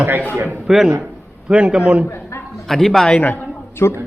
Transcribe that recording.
ใกล้เคียง เพื่อนเพื่อนกมล อธิบายหน่อย ชุด